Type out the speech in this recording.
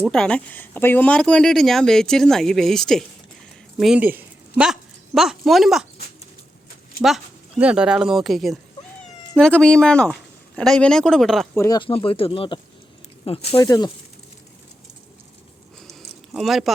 കൂട്ടാണേ. അപ്പോൾ ഇവന്മാർക്ക് വേണ്ടിയിട്ട് ഞാൻ വെച്ചിരുന്ന ഈ വേസ്റ്റേ മീന്റെ. ബാ ബാ മോനും ബാ ബാ. ഇത് കണ്ടോ ഒരാൾ നോക്കിയിരിക്കുന്നത്. നിനക്ക് മീൻ വേണോ? എടാ ഇവനെ കൂടെ വിടറാ, ഒരു കഷ്ണം പോയി തിന്നോട്ടോ. ആ പോയി തിന്നു. അവന്മാർ.